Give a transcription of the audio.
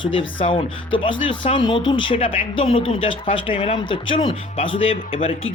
Basudeb sound. তো Basudeb sound নতুন set, একদম নতুন, just first time এলাম। তো চলুন বাসুদেব এবারে কি।